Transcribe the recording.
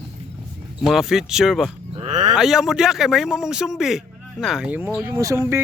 Mga feature ba? Ayaw mo diya kay mahimo mong sumbi. Na, himo mo sumbi.